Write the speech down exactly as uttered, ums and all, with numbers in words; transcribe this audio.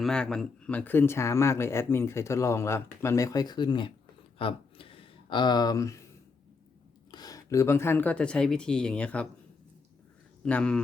มากมันมันขึ้นช้ามากเลยแอดมินเคยทดลองแล้ว มันไม่ค่อยขึ้นไงครับ เอ่อ หรือบางท่านก็จะใช้วิธีอย่างเงี้ยครับ นำ